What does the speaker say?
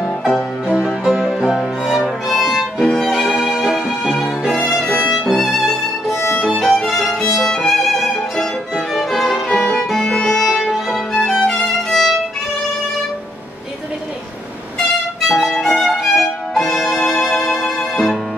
Tuloy, tuloy, tuloy.